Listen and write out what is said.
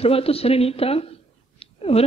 Trovato serenità. Ora.